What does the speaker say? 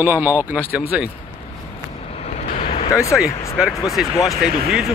Normal que nós temos aí. Então é isso aí, espero que vocês gostem aí do vídeo.